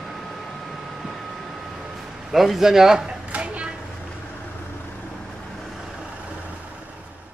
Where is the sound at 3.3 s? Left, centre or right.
Right.